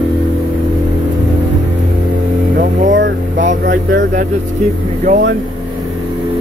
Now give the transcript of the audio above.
No more, about right there. That just keeps me going.